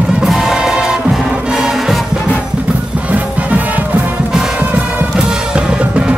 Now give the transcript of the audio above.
(no speech)